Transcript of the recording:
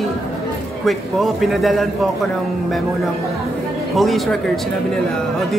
Quick po, pinadalan po ako ng memo ng Police Records. Sinabi nila, "Oh, do